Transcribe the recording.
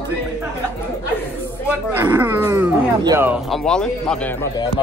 Yo, I'm walling? My bad, my bad, my